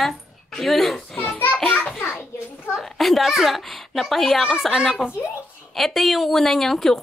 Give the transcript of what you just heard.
Yun. That's not unicorn. That's not, napahiya ako sa anak ko. Ito yung una niyang.